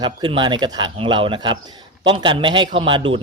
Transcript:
ครับขึ้นมาในกระถางของเรานะครับ ป้องกันไม่ให้เข้ามาดูด